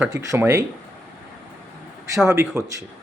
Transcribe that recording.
সঠিক সময়েই স্বাভাবিক হচ্ছে।